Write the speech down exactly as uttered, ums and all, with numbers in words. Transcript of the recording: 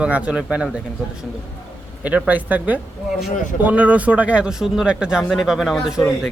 এবং আঁচলের প্যানেল দেখেন কত সুন্দর। এটার প্রাইস থাকবে পনেরোশো টাকা। এত সুন্দর একটা জামদানি পাবেন আমাদের শোরুম থেকে।